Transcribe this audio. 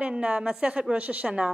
In Masechet Rosh Hashanah.